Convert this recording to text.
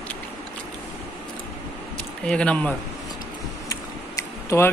एक नंबर। तो।